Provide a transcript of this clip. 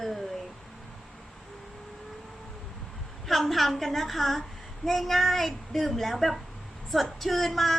ย ทำทานกันนะคะ ง่ายๆ ดื่มแล้วแบบสดชื่นมาก